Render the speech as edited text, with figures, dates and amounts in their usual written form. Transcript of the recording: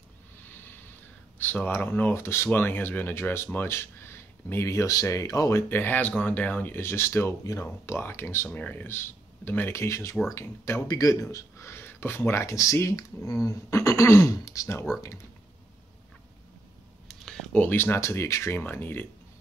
So I don't know if the swelling has been addressed much. Maybe he'll say, oh, it has gone down. It's just still, you know, blocking some areas. The medication's working. That would be good news. But from what I can see, it's not working. Or at least not to the extreme I need it.